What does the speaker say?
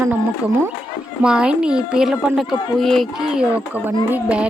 నమ్మకము. మా ఆయన్ని పీర్ల పండగ పోయేకి ఒక 1 వీక్ బ్యాక్.